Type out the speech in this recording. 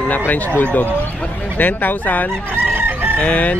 Na French Bulldog. 10,000 and